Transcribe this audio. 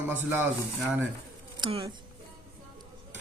Olması lazım. Yani Evet.